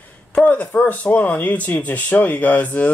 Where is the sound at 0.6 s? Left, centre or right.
Left.